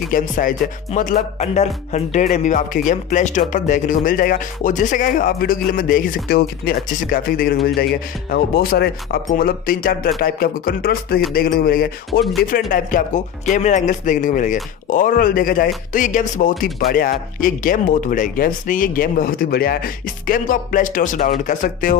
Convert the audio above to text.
Game size है, मतलब under 100 MB में आपके game play store पर देखने को मिल जाएगा। और जैसे कि आप वीडियो के लिए में देख ही सकते हो कितनी अच्छे से ग्राफिक देखने को मिल जाएंगे। बहुत सारे आपको मतलब 3-4 टाइप के आपको कंट्रोल्स देखने को मिलेंगे और डिफरेंट टाइप के आपको कैमरा एंगल्स देखने को मिलेंगे। ओवरऑल देखा जाए तो ये गेम्स बहुत ही बढ़िया है, ये गेम बहुत बढ़िया है, गेम्स नहीं ये गेम बहुत ही बढ़िया है। इस गेम को आप प्ले स्टोर से डाउनलोड कर सकते हो।